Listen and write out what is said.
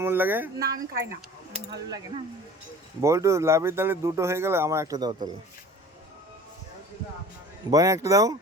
কেমন লাগে? না, আমি খাই না, ভালো লাগে না। বল্টু লাভি তাহলে দুটো হয়ে গেল, আমার একটা দাও তাহলে। বনে একটা দাও।